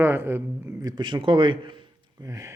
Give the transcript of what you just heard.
Відпочинковий.